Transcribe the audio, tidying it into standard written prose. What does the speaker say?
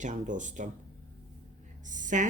Can dostum. Sen